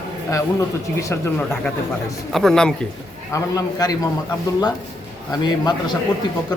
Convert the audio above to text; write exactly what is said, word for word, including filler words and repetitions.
আহ, উন্নত চিকিৎসার জন্য ঢাকাতে পাঠাইছি। আপনার নাম কি? আমার নাম কারি মোহাম্মদ আবদুল্লাহ, আমি মাদ্রাসা কর্তৃপক্ষের।